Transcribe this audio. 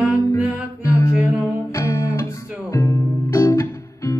Knock, knock, knocking on heaven's door.